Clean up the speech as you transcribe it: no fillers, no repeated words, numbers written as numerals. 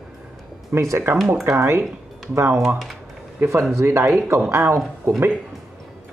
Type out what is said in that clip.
Mình sẽ cắm một cái vào cái phần dưới đáy cổng out của mic.